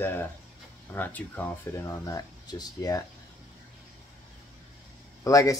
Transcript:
I'm not too confident on that just yet. But like I